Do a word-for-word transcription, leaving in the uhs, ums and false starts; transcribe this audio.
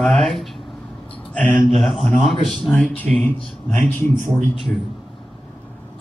Arrived, and uh, on August nineteenth, nineteen forty-two,